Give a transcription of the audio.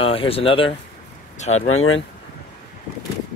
Here's another Todd Rundgren.